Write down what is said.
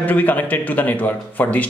To be connected to the network for this.